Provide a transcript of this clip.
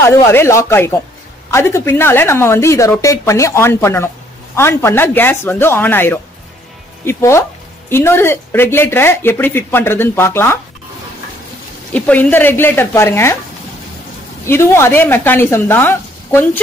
அதுவாவே lock ஆயிக்கும். அதுக்கு பின்னால நம்ம வந்து இதை ரொட்டேட் பண்ணி ஆன் பண்ணணும். ஆன் பண்ணா கேஸ் வந்து ஆன் ஆயிரும். இப்போ இன்னொரு ரெகுலேட்டரை எப்படி ஃபிட் பண்றதுன்னு பார்க்கலாம். இப்போ இந்த ரெகுலேட்டர் பாருங்க, இதுவும் அதே மெக்கானிசம் தான். கொஞ்சம்.